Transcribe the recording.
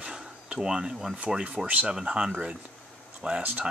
To 1 at 144,700 last time.